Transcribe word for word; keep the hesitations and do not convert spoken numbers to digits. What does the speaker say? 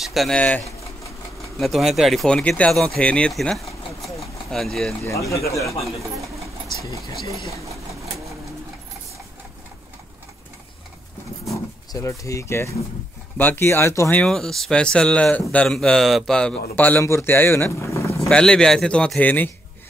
कन्नै मैं तुसें ध्याड़ी फोन कीता, तुस थे नहीं थी ना। हाँ जी हाँ जी हाँ जी, ठीक है ठीक है, चलो ठीक है। बाकी आज तुसें स्पेशल धर्म पालमपुर ते आए हो ना, पहले भी आए थे, तुहां थे नहीं।